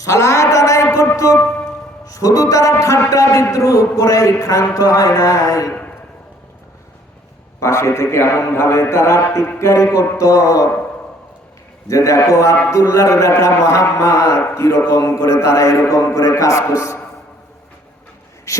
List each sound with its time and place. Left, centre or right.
0.0 s a man's voice: left
7.6 s a man's voice: left
11.9 s a man's voice: left
18.5 s a sound: left